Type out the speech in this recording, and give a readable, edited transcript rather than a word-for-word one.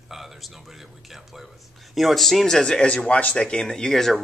There's nobody that we can't play with. You know, it seems as you watch that game that you guys are